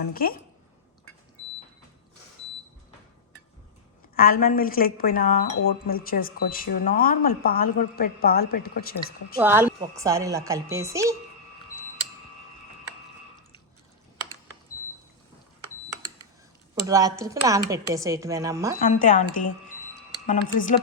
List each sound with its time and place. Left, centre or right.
0.0 s speech: left
4.1 s speech: left
9.4 s a woman's voice: centre
16.8 s a woman's voice: centre
18.8 s speech: left